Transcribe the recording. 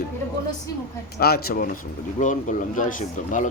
এটা বনশ্রী মুখার্জি। আচ্ছা, বনশ্রী মুখার্জি, গ্রহণ করলাম। জয় শিবধাম, ভালো।